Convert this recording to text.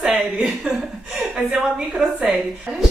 Série. Vai ser uma microsérie. A gente